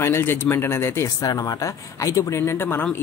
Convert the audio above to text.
Final judgement అనేది అయితే ఇస్తారనమాట. అయితే ఇప్పుడు ఏంటంటే మనం